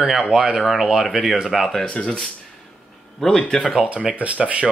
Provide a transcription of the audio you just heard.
Figuring out why there aren't a lot of videos about this is it's really difficult to make this stuff show